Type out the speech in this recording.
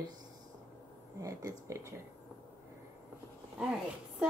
I had this picture. Alright, so.